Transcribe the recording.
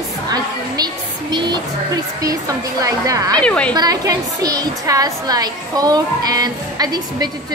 I mix meat, crispy, something like that. Anyway. But I can see it has like pork, and I think it's better to.